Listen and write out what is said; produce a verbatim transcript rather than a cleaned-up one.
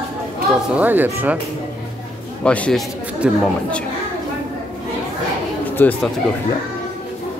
To co najlepsze właśnie jest w tym momencie. Czy to jest ta tylko chwila?